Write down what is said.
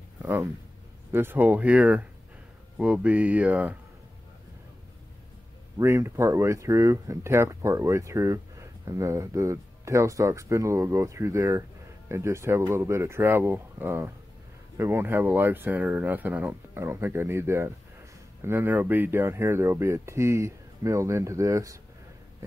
This hole here will be reamed partway through and tapped partway through, and the tailstock spindle will go through there and just have a little bit of travel. It won't have a live center or nothing. I don't think I need that. And then there will be down here, there will be a T milled into this.